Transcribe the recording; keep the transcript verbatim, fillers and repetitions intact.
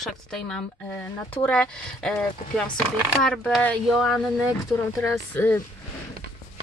Tutaj mam naturę. Kupiłam sobie farbę Joanny, którą teraz